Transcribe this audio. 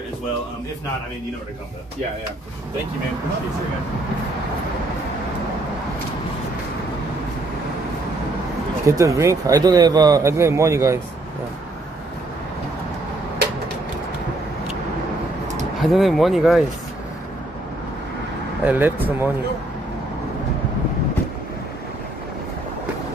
As well. If not, I mean, you know where to come though. Yeah. Thank you, man. Appreciate it. Get the drink. I don't have money, guys. Yeah. I don't have money, guys. I left the money.